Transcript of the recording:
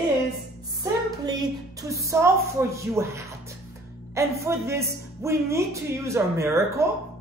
Is simply to solve for u hat. And for this, we need to use our miracle.